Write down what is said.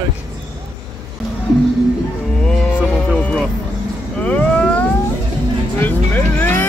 Someone feels rough.